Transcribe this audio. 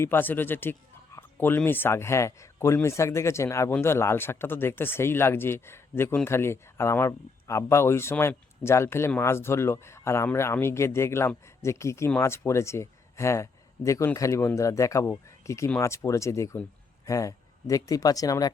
এই পাশে রয়েছে ঠিক কলমি শাক। হ্যাঁ, কলমি শাক দেখেছেন? আর বন্ধুরা, লাল শাকটা তো দেখতে সেই লাগছে, দেখুন খালি। আর আমার আব্বা ওই সময় জাল ফেলে মাছ ধরলো, আর আমি গিয়ে দেখলাম যে কী কী মাছ পড়েছে। হ্যাঁ, দেখুন খালি বন্ধুরা, দেখাবো কী কী মাছ পড়েছে দেখুন। হ্যাঁ, দেখতেই পাচ্ছেন আমরা।